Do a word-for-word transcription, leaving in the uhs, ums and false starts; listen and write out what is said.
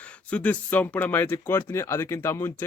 ಸುದ್ದಿ ಸಂಪೂರ್ಣ ಮಾಹಿತಿ ಕೊಡ್ತೀನಿ. ಅದಕ್ಕಿಂತ ಮುಂಚೆ.